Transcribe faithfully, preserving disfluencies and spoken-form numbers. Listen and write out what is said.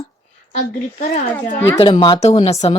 Agrippa రాజా, ఇక్కడ మాతో ఉన్న సమస్త.